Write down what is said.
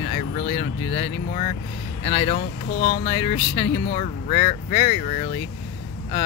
I really don't do that anymore. And I don't pull all-nighters anymore, very rarely.